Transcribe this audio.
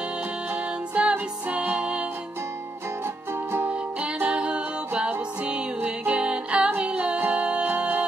I'll be sad, and I hope I will see you again. I'll be